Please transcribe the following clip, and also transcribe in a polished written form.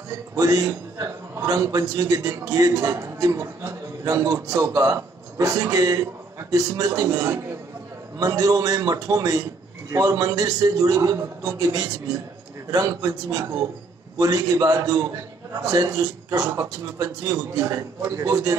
होली रंग पंचमी के दिन किए थे, अंतिम रंग उत्सव का, उसी के स्मृति में मंदिरों में, मठों में और मंदिर से जुड़े हुए भक्तों के बीच में रंग पंचमी को होली के बाद जो चैत्र कृष्ण पक्ष में पंचमी होती है उस दिन।